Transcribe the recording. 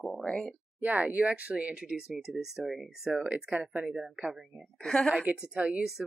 School, right? Yeah, you actually introduced me to this story, so it's kind of funny that I'm covering it, because I get to tell you some